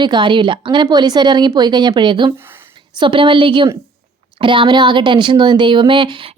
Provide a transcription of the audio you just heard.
കാര്യമില്ല. അങ്ങനെ പോലീസുകാർ ഇറങ്ങി പോയി കഴിഞ്ഞപ്പോഴേക്കും സ്വപ്നവല്ലിക്കും രാമനും ആകെ ടെൻഷൻ തോന്നി. ദൈവമേ,